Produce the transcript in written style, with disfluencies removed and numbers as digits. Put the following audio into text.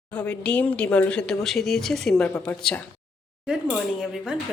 হবে ডিম, ডিম আলু সেদ্ধ বসিয়ে দিয়েছে, সিম্বার পাপার চা। Good morning everyone.